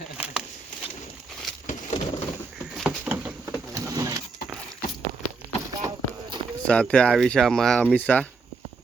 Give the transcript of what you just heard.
સાથે આવી છે આમાં અમીષા.